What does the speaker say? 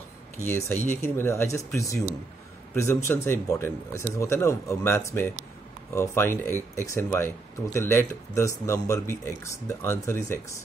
कि ये सही है कि नहीं। मैंने I just presume, presumption है इंपॉर्टेंट। ऐसे होता है ना मैथ्स में, find x and Y, तो बोलते हैं let this number be x, the answer is x.